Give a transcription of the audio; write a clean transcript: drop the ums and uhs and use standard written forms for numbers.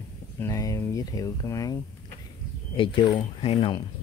Hôm nay em giới thiệu cái máy Echo hai nòng.